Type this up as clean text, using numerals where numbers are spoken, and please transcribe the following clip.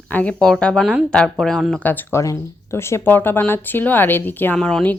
আগে পরোটা বানান, তারপরে অন্য কাজ করেন। তো সে পরোটা বানাচ্ছিল, আর এদিকে আমার অনেক।